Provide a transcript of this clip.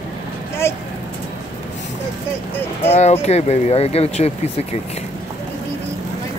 Okay, baby, I gotta get you a piece of cake.